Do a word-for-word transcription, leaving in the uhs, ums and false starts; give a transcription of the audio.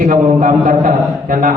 म्हणून काम करतात त्यांना.